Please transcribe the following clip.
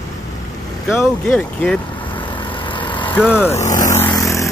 Go get it, kid. Good.